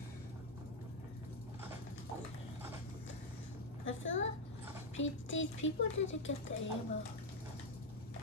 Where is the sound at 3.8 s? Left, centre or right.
Left.